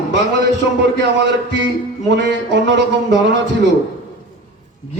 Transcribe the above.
বাংলাদেশ সম্পর্কে আমাদের একটি মনে অন্যরকম ধারণা ছিল।